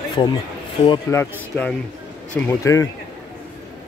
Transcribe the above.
Vom Vorplatz dann zum Hotel.